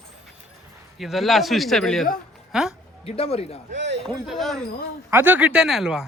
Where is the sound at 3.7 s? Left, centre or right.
Right.